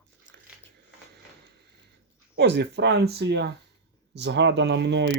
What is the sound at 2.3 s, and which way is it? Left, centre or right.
Speech, right.